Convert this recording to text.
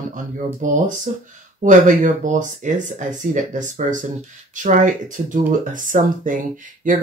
On your boss, whoever your boss is. I see that this person try to do something. You're